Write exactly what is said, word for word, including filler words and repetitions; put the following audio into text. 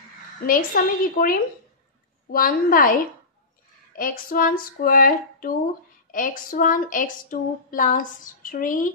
Next আমি কি কৰিম? One by x one square two x one x two plus three.